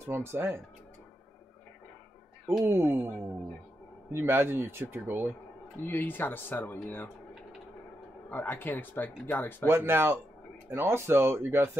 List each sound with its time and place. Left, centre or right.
0.0 s speech: right
2.6 s speech: right
4.1 s speech: right
5.8 s speech: left
8.3 s speech: left
9.7 s speech: right